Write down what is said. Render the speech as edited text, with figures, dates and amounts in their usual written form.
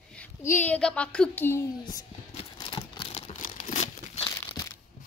Yeah, I got my cookies.